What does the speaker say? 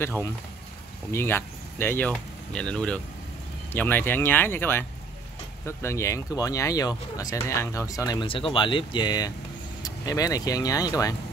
Cái thùng, một viên gạch để vô vậy là nuôi được. Dòng này thì ăn nhái nha các bạn, rất đơn giản, cứ bỏ nhái vô là sẽ thấy ăn thôi. Sau này mình sẽ có vài clip về mấy bé này khi ăn nhái nha các bạn.